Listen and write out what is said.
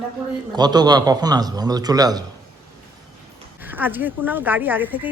কখন আসবো? আমরা তো চলে আসবো। আজকে কুনাল গাড়ি আগে থেকেই।